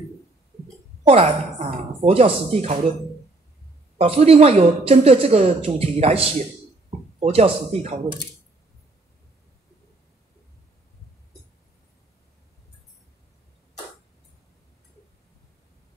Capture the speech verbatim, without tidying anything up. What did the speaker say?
后来啊，佛教史地考论，老师另外有针对这个主题来写佛教史地考论。